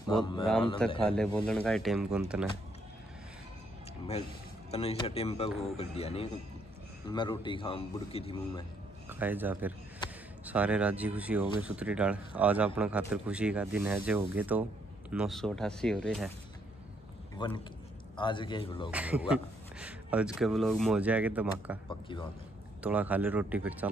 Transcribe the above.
बहुत आराम तै खा ले, बोलण का ही टाइम कोन तने। मैं तने इस टाइम पे वो कर दिया नहीं, मैं रोटी खा बुड़की थी मुंह में। खाए जा फिर। सारे राजी खुशी हो गए सुथरी ढाल। आज अपना खातर खुशी का दिन है, जे हो गए तो 988 हो रहे हैं। 1K आज के ही व्लॉग में होगा। आज के व्लॉग में हो जाएगा धमाका। पक्की बात है। थोड़ा खा ले रोटी फिर चल।